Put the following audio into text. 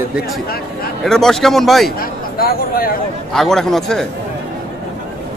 দেখছি। এটার বয়স কেমন ভাই? আগর এখন আছে।